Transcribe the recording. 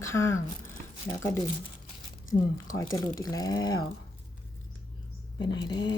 ข้างๆ แล้วก็ดึง คอยจะหลุดอีกแล้ว ไปไหนแล้